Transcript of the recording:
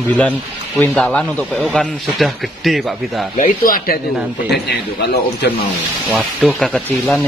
9 kuintalan untuk PO kan sudah gede Pak Bita. Lah itu ada itu nanti. Pedetnya itu kalau Om John mau. Waduh, kekecilan.